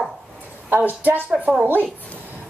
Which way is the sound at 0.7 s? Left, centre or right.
Right.